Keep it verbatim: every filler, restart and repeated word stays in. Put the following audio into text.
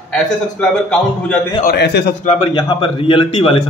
ऐसे subscriber count हो जाते हैं और ऐसे सब्सक्राइबर यहाँ पर रियलिटी वाले।